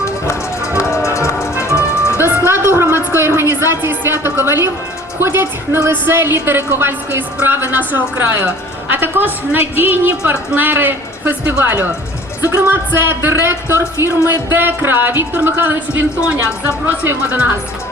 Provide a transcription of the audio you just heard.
До складу громадської організації «Свято Ковалів» входять не лише лідери ковальської справи нашого краю, а також надійні партнери фестивалю. Зокрема, це директор фірми «Декра» Віктор Михайлович Вінтоняк. Запрошуємо до нас.